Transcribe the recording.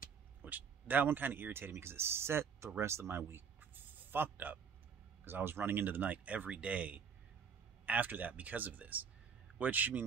Which, that one kind of irritated me because it set the rest of my week fucked up. Because I was running into the night every day after that because of this. Which, I mean,